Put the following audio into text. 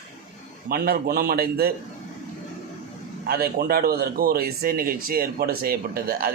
மன்னர் குணமடைந்து அதை கொண்டாடுவதற்கு ஒரு இசை நிகழ்ச்சி ஏற்பாடு செய்யப்பட்டது.